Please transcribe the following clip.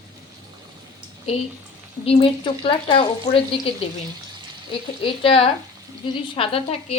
এই ডিমের চোকলাটা ওপরের দিকে দেবেন। এটা যদি সাদা থাকে।